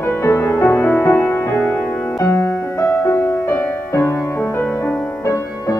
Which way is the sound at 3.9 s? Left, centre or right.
Left.